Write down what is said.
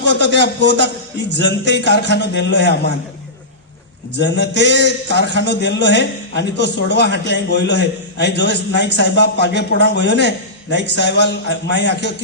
कोता ते कोता ई जनते कारखानो देलो है आमान, जनते कारखानो देलो है आणि तो सोडवा हाटी आई गोयलो है। आणि जो नाईक साहेबा पागे पोडा गयो ने, नाईक साहेबा माई आख्यो.